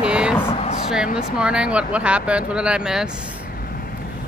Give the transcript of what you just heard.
Stream this morning? What happened? What did I miss?